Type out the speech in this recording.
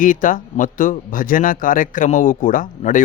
ಸಂಗೀತ ಮತ್ತು ಭಜನಾ ಕಾರ್ಯಕ್ರಮವೂ ಕೂಡ ನಡೆಯುತ್ತದೆ.